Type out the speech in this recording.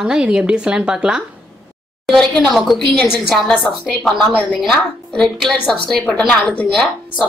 இது எப்படி செய்யலாம்னு பார்க்கலாம். இது வரைக்கும் நம்ம குக்கிங் ஜங்ஷன் சேனலை சப்ஸ்கிரைப் பண்ணாமல் இருந்தீங்கன்னா red colour subscribe பட்டனை அழுத்துங்க.